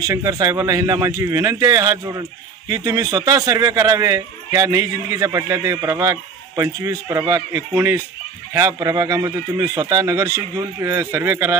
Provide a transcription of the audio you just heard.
शंकर साहेबांना ह्यांना माझी विनंती आहे हात जोडून की तुम्ही स्वतः सर्वे करावे. ह्या नई जिंदगीच्या पटल्यात प्रभाग 25, प्रभाग 19 ह्या प्रभागामध्ये तुम्ही स्वतः नगरसेवक घेऊन सर्वे करा.